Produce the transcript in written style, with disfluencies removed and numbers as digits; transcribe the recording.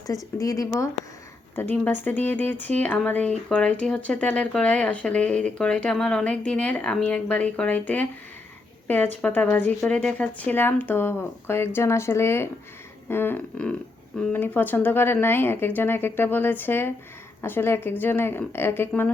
দিয়ে দিব। তো ডিম ভাজতে দিয়ে দিয়েছি। আমার এই কড়াইটি হচ্ছে তেলের কড়াই। আসলে এই কড়াইটা আমার অনেক দিনের। আমি একবার এই কড়াইতে পেঁয়াজ পাতা ভাজি করে দেখাচ্ছিলাম, তো কয়েকজন আসলে মানে পছন্দ করে নাই, এক একজন এক একটা বলেছে। আসলে এক একজন এক এক মানুষ।